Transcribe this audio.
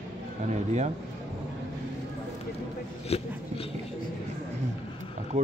Any idea?